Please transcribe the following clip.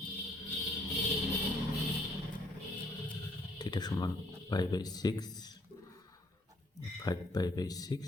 Theta সমান pi by 6, 5 pi by 6।